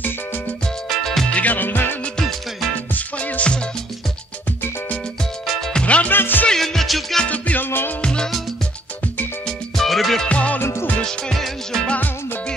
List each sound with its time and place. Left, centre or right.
0.8 s music: centre
1.3 s music: left
2.9 s music: left
5.7 s music: left
6.0 s music: left
6.5 s music: centre
7.2 s music: left
8.0 s music: centre
9.8 s music: centre
10.2 s music: left
11.0 s music: centre